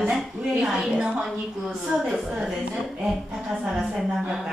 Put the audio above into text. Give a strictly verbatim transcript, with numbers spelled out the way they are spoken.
ね。上なんです。の方に行く。そうですそうです。え、高さが千何百。